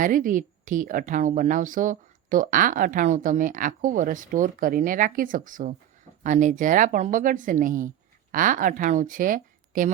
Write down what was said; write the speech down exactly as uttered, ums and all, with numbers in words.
મારી રીતથી અથાણું બનાવશો તો આ અથાણું તમે આખું વરસ સ્ટોર કરીને રાખી શકશો અને જરા પણ બગડશે નહીં. આ અથાણું છે તેમાં.